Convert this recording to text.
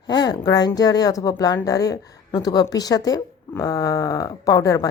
হ্যাঁ, গ্রাইন্ডারে অথবা ব্লান্ডারে নতুবা পিসাতে পাউডার।